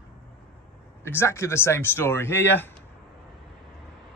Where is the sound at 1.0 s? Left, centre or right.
Centre.